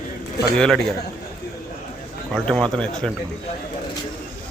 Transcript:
10,000 అడిగారండి. క్వాలిటీ మాత్రం ఎక్సలెంట్ ఉంది.